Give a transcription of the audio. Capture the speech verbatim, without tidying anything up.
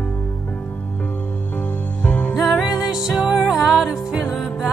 Not really sure how to feel about.